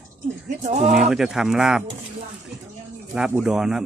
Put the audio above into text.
ครูเมย์ก็จะทำลาบอุดรนะ